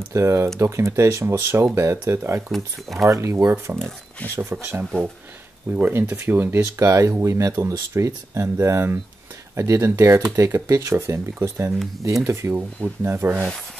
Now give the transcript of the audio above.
The documentation was so bad that I could hardly work from it. So, for example, we were interviewing this guy who we met on the street, and then I didn't dare to take a picture of him because then the interview would never have